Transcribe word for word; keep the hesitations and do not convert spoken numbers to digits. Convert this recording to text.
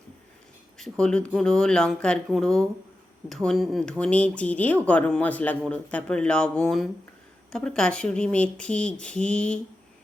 হলুদ গুঁড়ো, লঙ্কার গুঁড়ো, ধন ধনে জিরে ও গরম মশলা গুঁড়ো, তারপর লবণ, তারপর কাসুরি মেথি, ঘি।